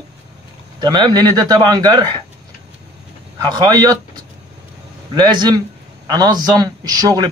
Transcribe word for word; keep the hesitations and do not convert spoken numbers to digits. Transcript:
تمام، لأن ده طبعا جرح هخيط، لازم انظم الشغل.